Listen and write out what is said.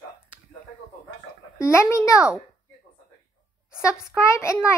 Let me know. Subscribe and like.